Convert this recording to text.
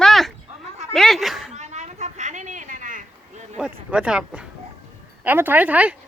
มา มิก มันทับขาแน่ๆ น่ะ ว่าทับ เอามาถอย ถอย